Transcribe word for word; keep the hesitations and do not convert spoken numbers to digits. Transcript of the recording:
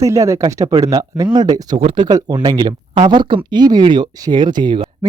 ഇല്ലാതെ കഷ്ടപ്പെടുന്ന നിങ്ങളുടെ സുഹൃത്തുക്കൾ ഉണ്ടെങ്കിലും അവർക്കും ഈ വീഡിയോ ഷെയർ ചെയ്യുക.